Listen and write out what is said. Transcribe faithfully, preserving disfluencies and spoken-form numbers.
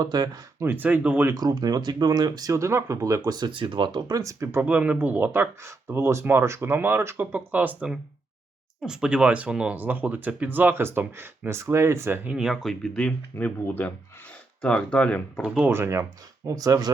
Ну і цей доволі крупний. От якби вони всі одинакові були, якось оці два, то в принципі проблем не було. А так довелось марочку на марочку покласти. Ну, сподіваюсь, воно знаходиться під захистом, не склеїться і ніякої біди не буде. Так, далі продовження. Ну, це вже.